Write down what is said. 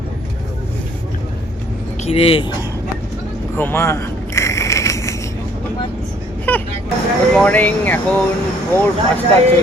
কিরে ঘুমা। Good morning, এখন ভোর 5টা।